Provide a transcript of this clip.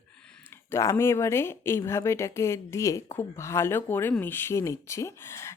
তো আমি এবারে এইভাবে এটাকে দিয়ে খুব ভালো করে মিশিয়ে নিচ্ছি।